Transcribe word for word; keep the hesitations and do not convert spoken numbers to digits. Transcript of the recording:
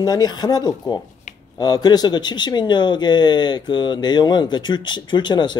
하나도 없고, 어, 그래서 그 칠십 인역의 그 내용은 그 줄, 줄쳐놔서.